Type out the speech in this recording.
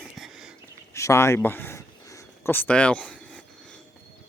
Шайба. Костел.